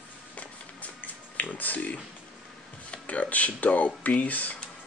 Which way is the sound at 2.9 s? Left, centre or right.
Left.